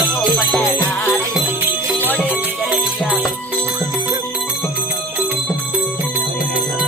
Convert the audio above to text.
பண்ண நாளைக்கு.